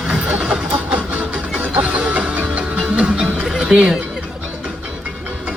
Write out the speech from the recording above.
นี่